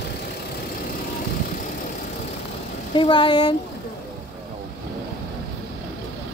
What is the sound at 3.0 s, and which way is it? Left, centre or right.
Speech, left.